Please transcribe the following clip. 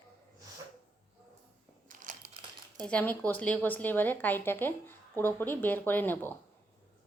এই যে আমি কষলিয়ে কষলিয়ে এবারে কাইটাকে পুরোপুরি বের করে নেব।